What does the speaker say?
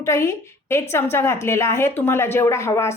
ही 1 चमचा घातलेला आहे, तुम्हाला जेवढा हवा.